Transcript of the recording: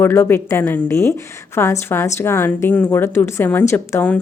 పెట్టానండి. ఫాస్ట్ ఫాస్ట్గా ఆంటీని కూడా తుడిసేమని చెప్తూ.